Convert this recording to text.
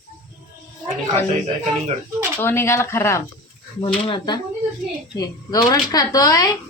आणि खाताय काय कलिंगड? तो निघाला खराब, म्हणून आता हे गौरज खातोय.